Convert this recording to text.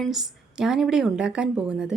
friends, ഞാനിവിടെ ഉണ്ടാക്കാൻ പോകുന്നത്